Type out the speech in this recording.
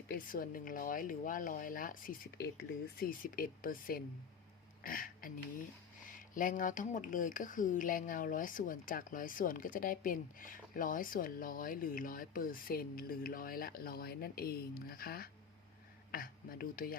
41ส่วน100 หรือว่าร้อยละ 41 หรือ 41%อ่ะอันนี้ แรงเงาทั้งหมดเลยก็คือแรงเงา100ส่วนจาก100ส่วนก็จะได้เป็น100ส่วน100หรือ100%หรือร้อยละ100นั่นเองนะคะ อ่ะมาดูตัวอย่าง